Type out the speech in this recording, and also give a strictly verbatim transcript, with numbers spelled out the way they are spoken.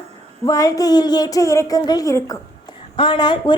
வாழ்க்கையில் ஏற்ற இறக்கங்கள் இருக்கும். ஆனால் ஒரு